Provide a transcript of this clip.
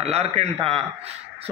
நல்லா இருக்கேன்ட்டான்.